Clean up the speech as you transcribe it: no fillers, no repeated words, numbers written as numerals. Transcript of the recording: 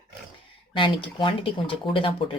நான் இன்றைக்கி குவான்டிட்டி கொஞ்சம் கூட தான் போட்டிருக்கேன்.